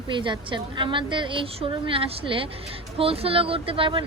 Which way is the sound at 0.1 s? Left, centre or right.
Centre.